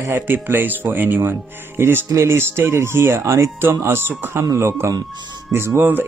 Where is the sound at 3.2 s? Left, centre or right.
Right.